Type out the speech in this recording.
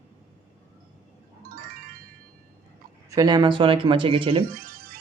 Şöyle hemen sonraki maça geçelim.